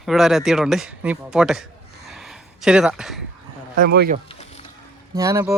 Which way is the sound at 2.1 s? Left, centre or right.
Centre.